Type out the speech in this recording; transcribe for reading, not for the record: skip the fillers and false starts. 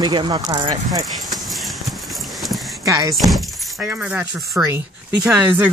Let me get my car right quick. Guys, I got my badge for free because they're